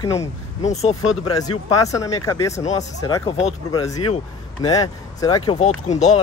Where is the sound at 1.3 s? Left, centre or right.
Centre.